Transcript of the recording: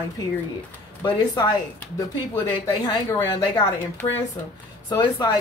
Period. But it's like the people that they hang around, they gotta impress them. So it's like